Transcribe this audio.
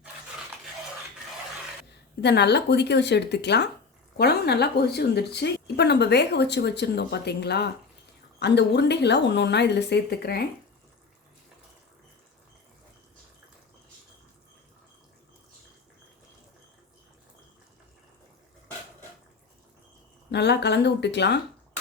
இதை நல்லா கொதிக்க வச்சு எடுத்துக்கலாம். குழம்பு நல்லா கொதிச்சு வந்துடுச்சு. இப்போ நம்ம வேக வச்சு வச்சுருந்தோம் பார்த்தீங்களா, அந்த உருண்டைகளை ஒன்று ஒன்றா இதில் சேர்த்துக்கிறேன். நல்லா கலந்து விட்டுக்கலாம்.